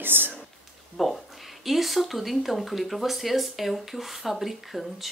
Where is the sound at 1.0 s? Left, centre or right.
Centre.